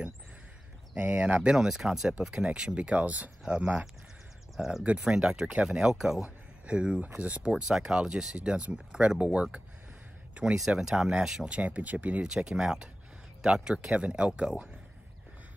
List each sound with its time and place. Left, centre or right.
0.9 s speech: right
1.7 s speech: centre; by 3.3 s right
3.4 s speech: centre
5.9 s speech: centre
6.2 s a sound: right
7.0 s speech: right
10.4 s speech: centre
11.4 s speech: right
12.2 s speech: centre